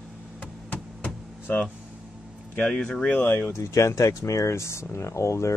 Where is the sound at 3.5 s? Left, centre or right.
Left.